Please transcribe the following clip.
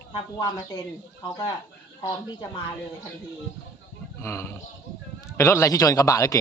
ถ้าผู้ว่ามาเซ็นเขาก็พร้อมที่จะมาเลยทันที อืม เป็นรถอะไรที่ชนกระบะหรือเก๋ง